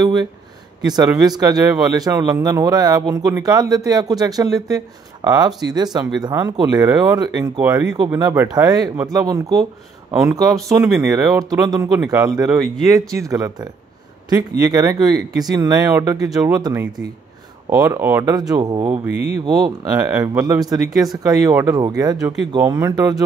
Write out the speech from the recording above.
हुए कि सर्विस का जो है वायलेशन उल्लंघन हो रहा है, आप उनको निकाल देते या कुछ एक्शन लेते। आप सीधे संविधान को ले रहे हो और इंक्वायरी को बिना बैठाए, मतलब उनको आप सुन भी नहीं रहे हो और तुरंत उनको निकाल दे रहे हो, ये चीज़ गलत है। ठीक, ये कह रहे हैं कि किसी नए ऑर्डर की ज़रूरत नहीं थी और ऑर्डर जो हो भी वो मतलब इस तरीके से का ये ऑर्डर हो गया जो कि गवर्नमेंट और जो।